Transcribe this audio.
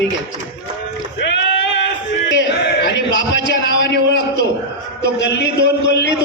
घ्यायची आणि बापाच्या नावाने ओळखतो तो. गल्ली दोन गल्लीत.